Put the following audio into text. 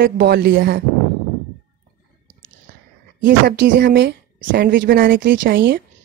एक बॉल लिया है। ये सब चीज़ें हमें सैंडविच बनाने के लिए चाहिए।